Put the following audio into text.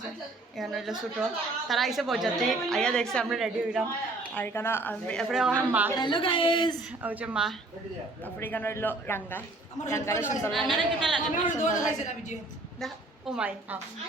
এখানে হইলো ছোটো, তারা আইসে বরযাত্রী, আইয়া দেখছে আমরা রেডি হইলাম। আর এখানে আমি, এরপরে আমার মা। Hello guys. ওই যে মা, তারপরে এখানে হইলো রাঙ্গা, রাঙ্গারে সুন্দর লাগে। দেখ, ও মাই।